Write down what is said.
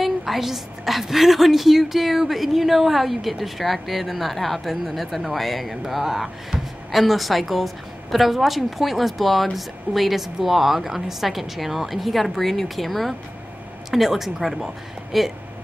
I just have been on YouTube, and you know how you get distracted and that happens and it's annoying and endless cycles. But I was watching Pointless Blog's latest vlog on his second channel, and he got a brand new camera, and it looks incredible. It